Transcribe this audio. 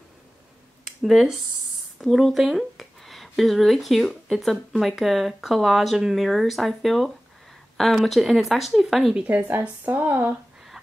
This little thing, which is really cute. It's like a collage of mirrors, I feel. And it's actually funny because I saw,